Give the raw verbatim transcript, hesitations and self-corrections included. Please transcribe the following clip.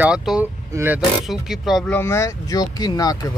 या तो लेदर शू की प्रॉब्लम है जो कि ना के।